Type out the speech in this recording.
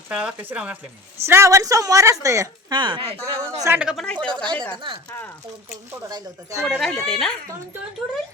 श्रावण असल्यामुळे. श्रावण सोमवार असतंय. हा, सांडगं पण आहे ते बघा, आहे का? हा. थोडं राहिलं होतं. थोडं राहिलं ते ना.